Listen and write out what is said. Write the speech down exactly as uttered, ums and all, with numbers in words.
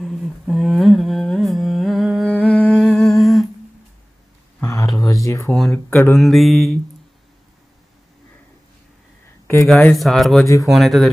ROG phone ఇక్కడ ఉంది. Okay guys, ROG phone అయితే.